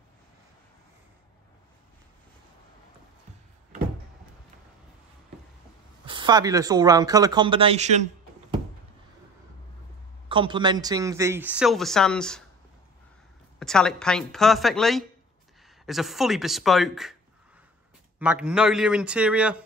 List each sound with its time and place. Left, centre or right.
6.0 s speech: centre
10.2 s speech: centre
13.6 s speech: centre
18.2 s speech: centre